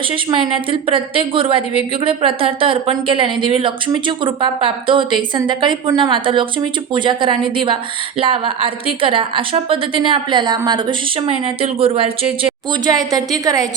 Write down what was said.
मार्गशीर्ष महिन्यातील प्रत्येक गुरुवारी वेगवेगळे पदार्थ अर्पण केल्याने देवी लक्ष्मीची कृपा प्राप्त होते. संध्याकाळी पुन्हा माता लक्ष्मीची पूजा करा आणि दिवा लावा, आरती करा. अशा पद्धतीने आपल्याला मार्गशीर्ष महिन्यातील गुरुवारचे जे पूजा आहे तर ती करायची.